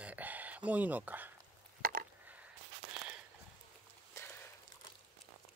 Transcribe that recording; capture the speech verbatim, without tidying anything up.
もういいのか。